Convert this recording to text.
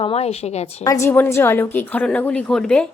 সময় এসে গেছে। আমার জীবনে যে অলৌকিক ঘটনাগুলি ঘটবে।